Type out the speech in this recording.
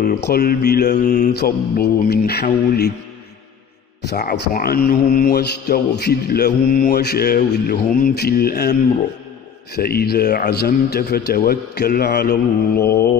القلب لانفضوا من حولك فاعف عنهم واستغفر لهم وشاورهم في الأمر، فإذا عزمت فتوكل على الله.